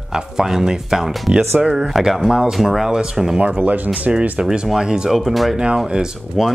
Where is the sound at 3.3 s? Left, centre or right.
Right.